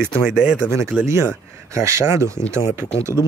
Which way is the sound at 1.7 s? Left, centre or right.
Right.